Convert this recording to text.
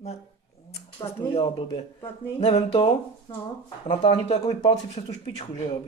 Ne, to udělal blbě. Špatný? Nevím to. No. A natáhni to jako palci přes tu špičku, že jo?